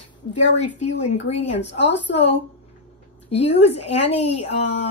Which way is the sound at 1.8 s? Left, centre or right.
Left.